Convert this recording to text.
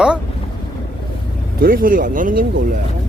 드랙 소리가 안 나는 겁니까, 원래?